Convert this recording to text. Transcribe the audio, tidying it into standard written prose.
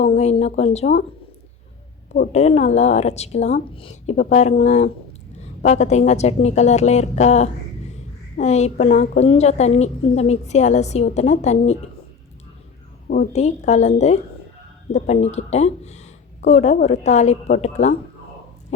இன்னும் கொஞ்சம் போட்டு நல்லா அரைச்சிக்கலாம். இப்போ பாருங்களேன், பார்க்க தேங்காய் சட்னி கலரில் இருக்கா? இப்போ நான் கொஞ்சம் தண்ணி, இந்த மிக்சி அலசி ஊற்றின தண்ணி ஊற்றி கலந்து இது பண்ணிக்கிட்டேன். கூட ஒரு தாளி போட்டுக்கலாம்.